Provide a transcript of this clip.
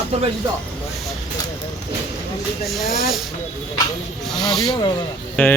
হ্যাঁ, ঠিক আছে।